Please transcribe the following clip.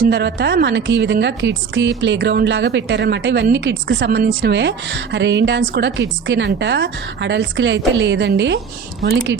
తర్వాత మనకి ఈ విధంగా కిడ్స్కి ప్లే గ్రౌండ్ లాగా పెట్టారనమాట. ఇవన్నీ కిడ్స్కి సంబంధించినవే. రెయిన్ డాన్స్ కూడా కిడ్స్కేనంట, అడల్ట్స్కి అయితే లేదండి, ఓన్లీ కిడ్స్.